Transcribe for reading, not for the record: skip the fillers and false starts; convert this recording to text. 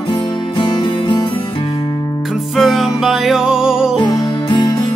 Confirmed by all.